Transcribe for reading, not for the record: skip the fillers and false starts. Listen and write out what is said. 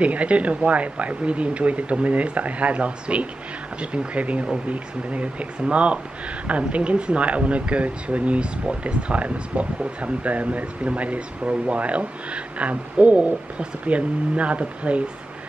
I don't know why, but I really enjoyed the Domino's that I had last week. I've just been craving it all week, so I'm gonna go pick some up. And I'm thinking tonight I want to go to a new spot this time, a spot called Tamberma. It's been on my list for a while, or possibly another place.